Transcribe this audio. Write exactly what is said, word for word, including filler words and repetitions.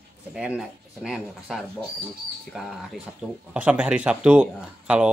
Senin, Senin, Selasa, Rebo, Kamis, jika hari Sabtu. Oh, sampai hari Sabtu. Ya. Kalau.